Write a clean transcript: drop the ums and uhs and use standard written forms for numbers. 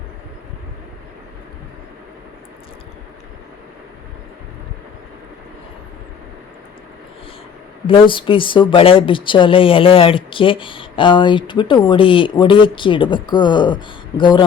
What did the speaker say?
Blouse piece, ಬಳೆ, ಬಿಚ್ಚೋಲೆ, ಎಲೆ ಅಡಿಕೆ ಇಟ್ಬಿಟ್ಟು ಒಡಿಯಕ್ಕಿ ಇಡಬೇಕು. ಗೌರಮ್ಮ.